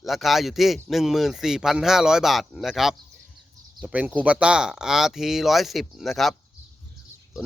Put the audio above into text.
ราคาอยู่ที่ 14,500 บาทนะครับ จะเป็นคูโบต้า RT 110นะครับ